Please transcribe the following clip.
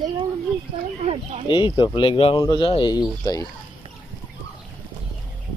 এই তো প্লেগ্রাউন্ডও যায়, এই তাই।